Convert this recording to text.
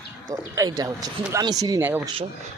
তো এইটা হচ্ছে, কিন্তু আমি সিঁড়ি নাই অবশ্য।